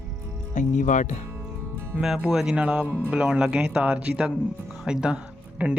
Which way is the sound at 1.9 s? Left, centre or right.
Centre.